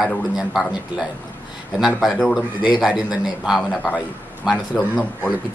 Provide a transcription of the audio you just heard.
ആരോടും ഞാൻ പറഞ്ഞിട്ടില്ല എന്ന്. എന്നാൽ പലരോടും ഇതേ കാര്യം തന്നെ ഭാവന പറയും. മനസ്സിലൊന്നും ഒളിപ്പിച്ച്.